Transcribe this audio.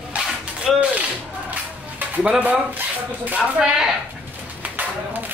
Gimana, Bang? Capek.